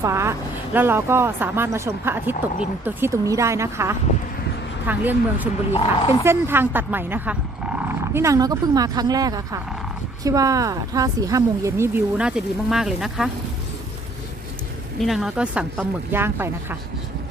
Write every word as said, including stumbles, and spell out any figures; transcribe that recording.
ฟ้า แล้วเราก็สามารถมาชมพระอาทิตย์ตกดินตัวที่ตรงนี้ได้นะคะ ทางเลี่ยงเมืองชลบุรีค่ะ เป็นเส้นทางตัดใหม่นะคะ นี่นางน้อยก็เพิ่งมาครั้งแรกอะค่ะ คิดว่าถ้าสี่ห้าโมงเย็นนี่วิวน่าจะดีมากๆเลยนะคะ นี่นางน้อยก็สั่งปลาหมึกย่างไปนะคะ